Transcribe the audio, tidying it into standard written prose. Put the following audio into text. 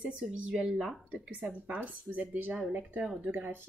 C'est ce visuel-là, peut-être que ça vous parle si vous êtes déjà lecteur de graphie.